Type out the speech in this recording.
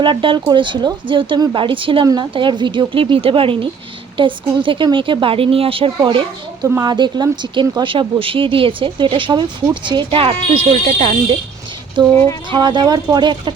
ছোলার ডাল করেছিল, যেহেতু আমি বাড়ি ছিলাম না তাই আর ভিডিও ক্লিপ নিতে পারিনি। এটা স্কুল থেকে মেয়েকে বাড়ি নিয়ে আসার পরে তো মা দেখলাম চিকেন কষা বসিয়ে দিয়েছে। তো এটা সবাই ফুটছে, এটা আরেকটু ঝোলটা টানবে। তো খাওয়া দাওয়ার পরে একটা।